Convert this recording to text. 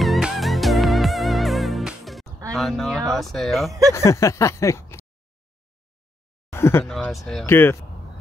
안녕하세요. 안녕하세요. Good.